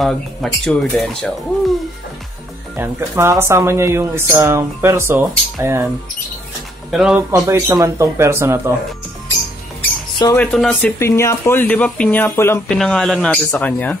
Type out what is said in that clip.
Mag-mature din siya. Woo! Ayan, makakasama niya yung isang perso. Ayan. Pero mabait naman tong perso na to. So, ito na si Pineapple. Di ba Pineapple ang pinangalan natin sa kanya?